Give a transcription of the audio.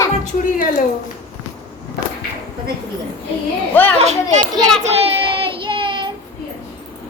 আমার ছুরি গেল। কোথায় চুরি গেল? ওই আমাকে। ইয়ে।